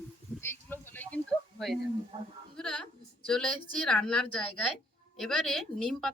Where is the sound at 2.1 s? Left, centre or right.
Right.